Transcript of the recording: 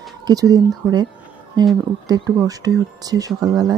কিছুদিন ধরে উঠতে একটু কষ্টই হচ্ছে সকালবেলা।